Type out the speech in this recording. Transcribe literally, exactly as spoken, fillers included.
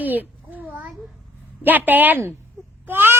อีก กวน ย่าแตน แก